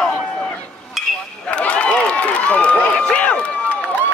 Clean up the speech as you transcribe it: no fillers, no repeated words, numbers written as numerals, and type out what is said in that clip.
Two!